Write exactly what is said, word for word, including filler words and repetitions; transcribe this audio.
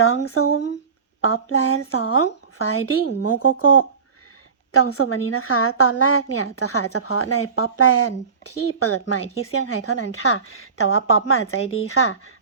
กล่องสุ่ม Pop Land สอง Finding Mokoko กล่องสุ่มอันนี้นะคะ ตอนแรกเนี่ยจะขายเฉพาะใน Pop Land ที่เปิดใหม่ที่เซี่ยงไฮ้เท่านั้นค่ะ แต่ว่า Pop Mart ใจดีค่ะ